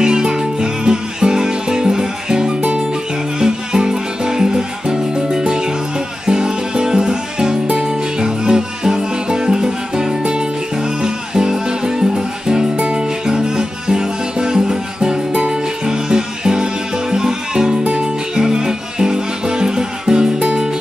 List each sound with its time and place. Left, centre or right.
0.0 s music: right
4.8 s music: right
7.6 s music: right
12.7 s music: right
13.0 s music: right
15.3 s music: right
15.6 s music: right
17.8 s music: right
18.3 s music: right
20.3 s music: right